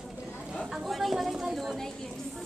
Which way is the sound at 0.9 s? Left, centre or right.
Centre.